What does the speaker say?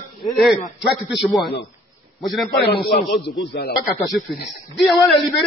Eh, tu vas quitter chez moi. Hein. Non. Moi, je n'aime pas les mensonges. Pas qu'attacher Félix. Dis, on va les libérer.